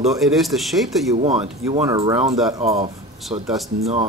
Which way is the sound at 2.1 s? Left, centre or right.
Centre.